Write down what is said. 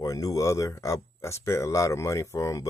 Or New Other. I spent a lot of money for them,